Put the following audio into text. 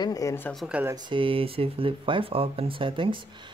In Samsung Galaxy Z Flip 5, open settings.